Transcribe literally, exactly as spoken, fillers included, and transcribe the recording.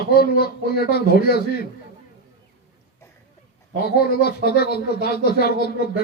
তখন কইয়াটা ধরিয়াছিল, তখন এবার সাথে কত দাস দাসী আর কত।